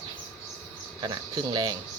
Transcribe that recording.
ขนาดครึ่งแรง